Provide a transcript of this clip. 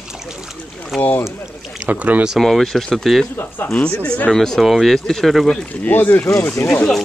Вон. А кроме сомов еще что-то есть? Кроме сомов есть еще рыба? Вот що робиться, во.